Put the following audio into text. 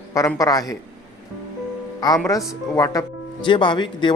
परंपरा आहे. आमरस वाटप जे भाविक देव.